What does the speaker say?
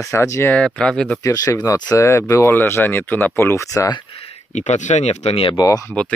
Zasadzie prawie do pierwszej w nocy było leżenie tu na polówce i patrzenie w to niebo, bo